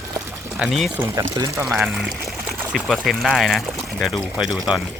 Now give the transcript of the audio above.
อันนี้สูงจากพื้นประมาณ 10กว่าเซนได้นะ เดี๋ยวดูคอยดูตอน